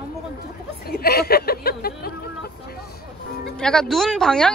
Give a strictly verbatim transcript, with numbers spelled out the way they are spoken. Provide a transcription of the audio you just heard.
약간 눈 방향.